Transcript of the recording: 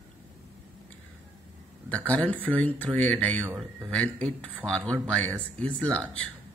The current flowing through a diode when it forward bias is large.